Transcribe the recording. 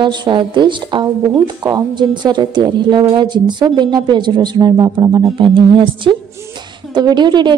ସ୍ୱାଦିଷ୍ଟ ଆଉ ବହୁତ କମ୍ ଜିନିଷରେ ତିଆରି ହେଲା ଭଳିଆ ଜିନିଷ ବିନା ପିଆଜ ରସୁଣରେ ମୁଁ ଆପଣମାନଙ୍କ ପାଇଁ ନେଇ ଆସିଛି। ତ ଭିଡ଼ିଓଟି।